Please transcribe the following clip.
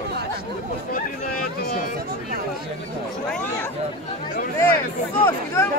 Посмотри на этого.